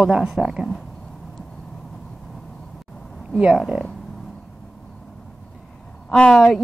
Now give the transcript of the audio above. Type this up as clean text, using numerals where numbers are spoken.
Hold on a second. Yeah, it is.